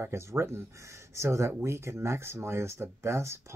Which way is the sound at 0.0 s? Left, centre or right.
Right.